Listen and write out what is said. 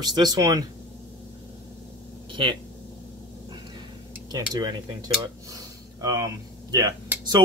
This one can't do anything to it. Yeah. So